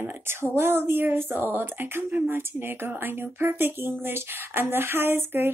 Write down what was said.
12 years old. I come from Montenegro. I know perfect English. I'm the highest grade.